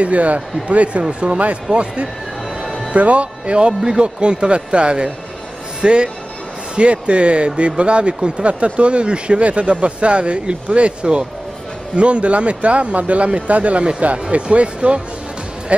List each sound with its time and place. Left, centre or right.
0.0 s speech: right